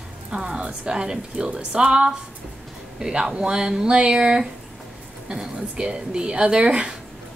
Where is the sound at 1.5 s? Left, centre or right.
Right.